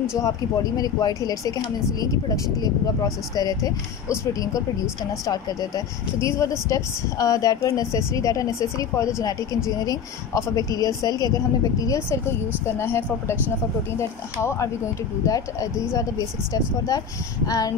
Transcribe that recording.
जो आपकी बॉडी में रिक्वायर्ड थी, let's say कि हम इंसुलिन की प्रोडक्शन के लिए पूरा प्रोसेस कर रहे थे, उस प्रोटीन को प्रोड्यूस करना स्टार्ट कर देता है। So these were the steps that are necessary for the genetic engineering of a bacterial cell, कि अगर हमने बैक्टीरियल सेल को यूज़ करना है for production of a protein, that how are we going to do that. These are the basic steps for that. And